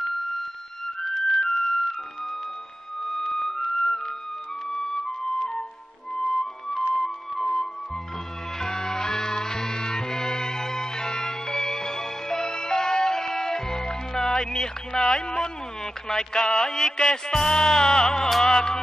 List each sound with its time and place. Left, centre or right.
1.0 s music: centre
1.4 s music: left
3.0 s music: centre
4.6 s flute: centre
7.0 s music: centre